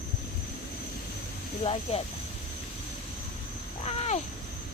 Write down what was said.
You like it? Bye.